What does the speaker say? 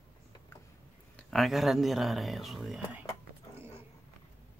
Hay que retirar eso de ahí.